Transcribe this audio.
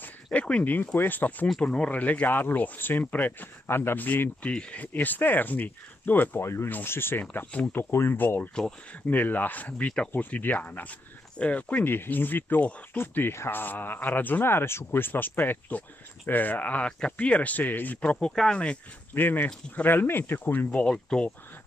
E quindi in questo appunto non relegarlo sempre ad ambienti esterni dove poi lui non si sente appunto coinvolto nella vita quotidiana. Quindi invito tutti a ragionare su questo aspetto, a capire se il proprio cane viene realmente coinvolto.